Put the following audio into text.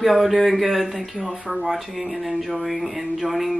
Y'all are doing good. Thank you all for watching and enjoying and joining